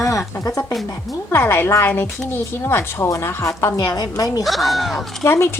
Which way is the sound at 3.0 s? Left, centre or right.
Left.